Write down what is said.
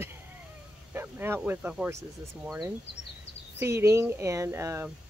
I'm out with the horses this morning, feeding, and